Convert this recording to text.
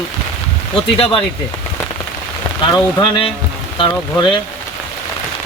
প্রতিটা বাড়িতে, কারো উঠানে, কারো ঘরে।